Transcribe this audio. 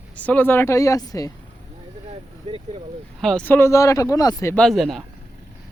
Solo যাওয়ার একটা ই আছে। হ্যাঁ, সোলো যাওয়ার একটা গুণ আছে, বাজে না।